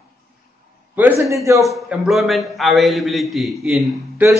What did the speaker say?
Percentage of employment availability in